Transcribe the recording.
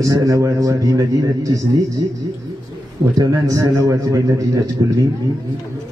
سنوات بمدينة تيزنيت و8 سنوات بمدينة كلميم.